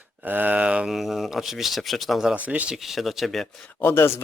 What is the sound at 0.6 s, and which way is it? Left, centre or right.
Speech, right.